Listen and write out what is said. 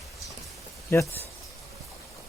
Yat.